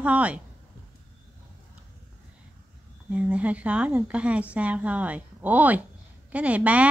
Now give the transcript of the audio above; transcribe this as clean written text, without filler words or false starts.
Thôi. Màn này hơi khó nên có 2 sao thôi. Ôi, cái này 3.